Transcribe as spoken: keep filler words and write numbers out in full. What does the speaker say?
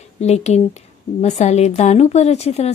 लेकिन मसाले दानों पर अच्छी तरह।